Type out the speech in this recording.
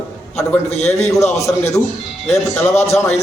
అటువంటివి ఏవి కూడా అవసరం లేదు. రేపు తెల్లవారుజామున 5